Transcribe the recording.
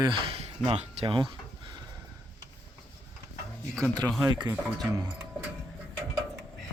На, тягу. І контрагайкою потім.